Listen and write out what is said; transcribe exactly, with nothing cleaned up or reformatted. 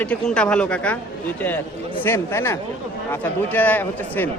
এটি কোনটা ভালো কাকা? দুইটা। সেম, তাই না? আচ্ছা, দুইটা হচ্ছে সেম।